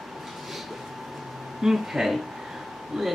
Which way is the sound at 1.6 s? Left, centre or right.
Centre.